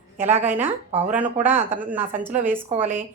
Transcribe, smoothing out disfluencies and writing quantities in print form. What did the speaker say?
ఎలాగైనా పావురాన్ని కూడా నా సంచిలో వేసుకోవాలి.